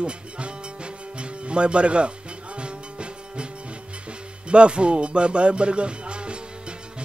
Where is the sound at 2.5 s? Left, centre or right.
Right.